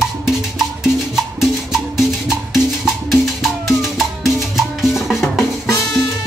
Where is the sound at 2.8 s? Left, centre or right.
Centre.